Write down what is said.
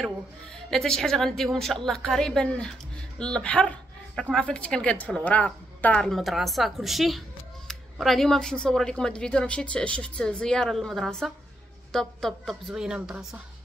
لا حتى شي حاجة غنديهم ان شاء الله قريبا للبحر. راكم عارفين كنت كنقاد في الوراق، الدار، المدرسة، كلشي. وراه اليوم باش نصور لكم هذا الفيديو راه مشيت شفت زيارة للمدرسة، top top top، زوينة المدرسة.